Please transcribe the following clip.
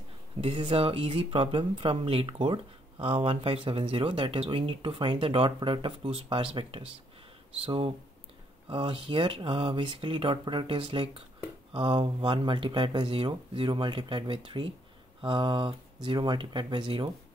This is a easy problem from LeetCode 1570, that is, we need to find the dot product of two sparse vectors. So here basically dot product is like 1 multiplied by 0, 0 multiplied by 3, 0 multiplied by 0.